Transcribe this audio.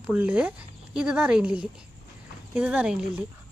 புல். இதுதான் rain lily. இதுதான் rain lily.